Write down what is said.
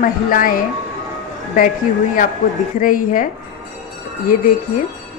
महिलाएं बैठी हुई आपको दिख रही है, ये देखिए।